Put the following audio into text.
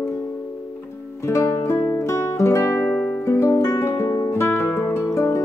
(no speech)